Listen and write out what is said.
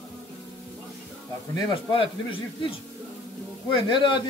Ako nemaš para, ti ne možeš živjeti niđe. Ko je ne radi,